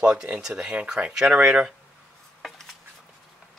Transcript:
Plugged into the hand crank generator.